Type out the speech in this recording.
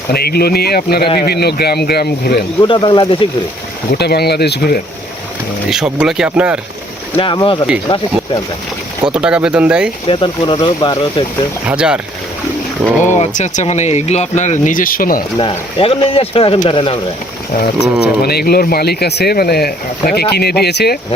মানে এগুলো নিয়ে আপনারা বিভিন্ন গ্রাম গ্রাম ঘুরেন? গোটা বাংলাদেশে ঘুরে। গোটা বাংলাদেশ ঘুরেন। এই সবগুলা কি আপনার? না, মহাজন বাসে করতে আমরা। কত টাকা বেতন দেয়? বেতন 15, 12, 14 হাজার। ও আচ্ছা আচ্ছা, মানে এগুলো আপনার নিজস্ব না? না, এখন নিজস্ব, এখন ধরেন আমরা। আচ্ছা আচ্ছা, মানে এগুলোর মালিক আছে, মানে আপনাকে কিনে দিয়েছে।